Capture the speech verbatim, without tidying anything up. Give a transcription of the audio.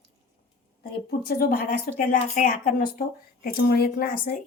तर हे पुढचा जो भाग असतो त्याला काही आकार नसतो, त्याच्यामुळे एक ना असं.